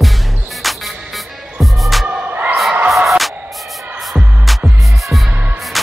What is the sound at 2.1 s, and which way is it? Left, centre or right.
Music, right.